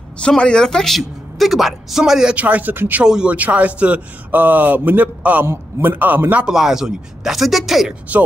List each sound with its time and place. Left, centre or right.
0.2 s speech: centre
2.3 s a man's voice: right
2.7 s a man's voice: right
3.0 s speech: centre
3.3 s a man's voice: right
6.4 s speech: centre
8.1 s a man's voice: right